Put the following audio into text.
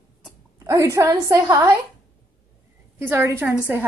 Are you trying to say hi? He's already trying to say hi.